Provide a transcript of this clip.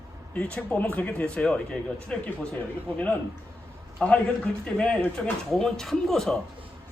이 책 보면 그렇게 됐어요. 이게 출애굽기 보세요. 이게 보면은 아, 이건 그렇기 때문에 일종의 좋은 참고서.